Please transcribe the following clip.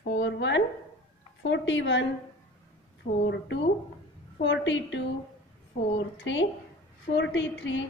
4 1 41, 4 2 42, 4 3 43.